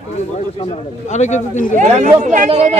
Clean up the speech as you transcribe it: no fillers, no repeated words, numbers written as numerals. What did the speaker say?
2.5 KG 3 KG.